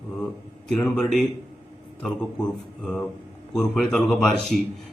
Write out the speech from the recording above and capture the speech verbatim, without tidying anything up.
किरण Barde, तालुका कोरफ अ, Korphale, तालुका Barshi.